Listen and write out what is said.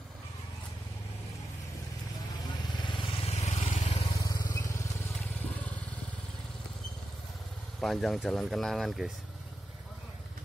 Panjang Jalan Kenangan, guys.